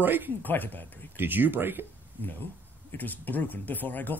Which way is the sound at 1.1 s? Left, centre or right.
Right.